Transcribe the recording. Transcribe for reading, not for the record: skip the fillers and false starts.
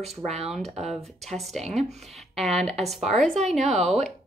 Round of testing. And as far as I know,